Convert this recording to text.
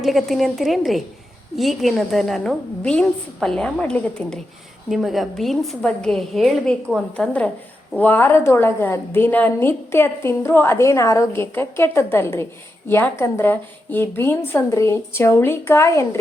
ಮಾಡ್ಲಿಕತ್ತೀನಿ ಅಂತೀರೇನು ರೀ? ಈಗೇನದ, ನಾನು ಬೀನ್ಸ್ ಪಲ್ಯ ಮಾಡ್ಲಿಕತ್ತೀನಿ ರೀ. ನಿಮಗೆ ಬೀನ್ಸ್ ಬಗ್ಗೆ ಹೇಳಬೇಕು ಅಂತಂದ್ರೆ, ವಾರದೊಳಗೆ ದಿನನಿತ್ಯ ತಿಂದರೂ ಅದೇನು ಆರೋಗ್ಯಕ್ಕೆ ಕೆಟ್ಟದ್ದಲ್ರಿ. ಯಾಕಂದ್ರೆ ಈ ಬೀನ್ಸ್ ಅಂದ್ರಿ ಚೌಳಿಕಾಯಿ ಅನ್ರಿ.